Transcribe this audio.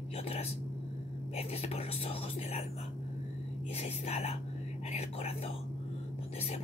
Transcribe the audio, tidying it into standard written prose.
Y otras veces por los ojos del alma, y se instala en el corazón, donde se